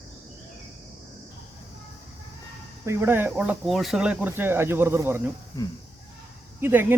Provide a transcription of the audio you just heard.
അപ്പോൾ ഇവിടെ ഉള്ള കോഴ്സുകളെ കുറിച്ച് അജു ബ്രദർ പറഞ്ഞു. ഇതെങ്ങനെ?